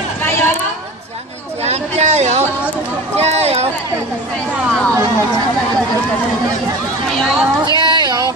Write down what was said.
加油！加油！加油！加油！加油！